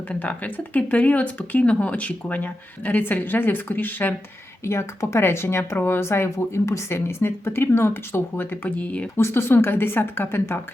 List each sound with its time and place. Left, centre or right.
0.1 s speech: left
4.6 s speech: left
9.1 s speech: left